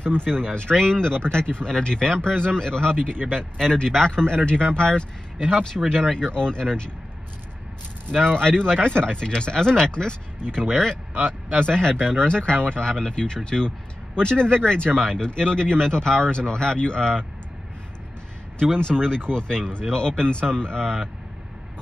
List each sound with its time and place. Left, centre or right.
0.0 s speech: left
3.3 s speech: centre
4.1 s speech: left
5.7 s speech: right
6.3 s speech: left
8.2 s speech: left
18.8 s speech: left